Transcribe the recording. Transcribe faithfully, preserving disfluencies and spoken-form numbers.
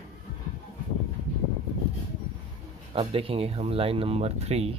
अब देखेंगे हम line number three.